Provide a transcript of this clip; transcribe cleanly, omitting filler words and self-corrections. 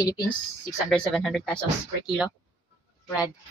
Philippines, 600, 700 pesos per kilo. Red.